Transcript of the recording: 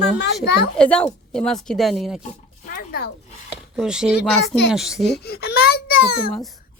সেখানে এ যাও, এ মাছ কি দেয়নি নাকি? তো সেই মাছ নিয়ে আসছি, ছোট মাছ।